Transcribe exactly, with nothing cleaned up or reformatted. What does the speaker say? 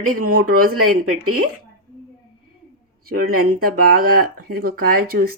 ఇది మూడు రోజులు అయింది పెట్టి. చూడండి ఎంత బాగా, ఇదిగో కాయ చూస్తే.